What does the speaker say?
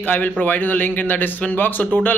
I will provide you the link in the description box. So total